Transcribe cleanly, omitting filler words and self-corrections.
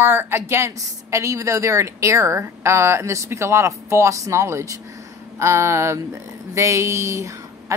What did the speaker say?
Are against, and even though they're in error, and they speak a lot of false knowledge, I